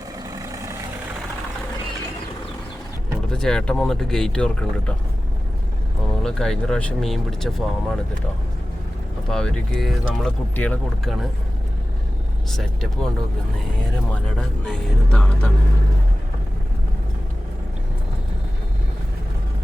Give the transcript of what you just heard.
ഇവിടുത്തെ ചേട്ടൻ വന്നിട്ട് ഗേറ്റ് തുറക്കുന്നുണ്ട് കേട്ടോ. നമ്മൾ കഴിഞ്ഞ പ്രാവശ്യം മീൻ പിടിച്ച ഫാമാണിത് കേട്ടോ. അപ്പോൾ അവർക്ക് നമ്മളെ കുട്ടികളെ കൊടുക്കാണ്. സെറ്റപ്പ് കൊണ്ടു നോക്കുക, നേരെ മലയുടെ നേരെ താഴത്താണ്.